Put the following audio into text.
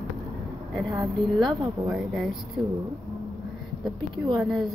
It have the Loverboy, there's two. The picky one is